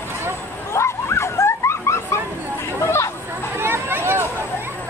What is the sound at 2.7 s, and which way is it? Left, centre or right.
Chatter, left.